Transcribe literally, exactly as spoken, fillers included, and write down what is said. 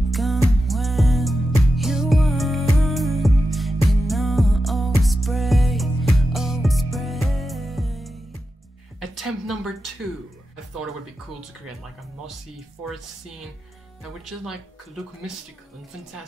Come when you want, you know, always pray, always pray. Attempt number two. I thought it would be cool to create like a mossy forest scene that would just like look mystical and fantastic.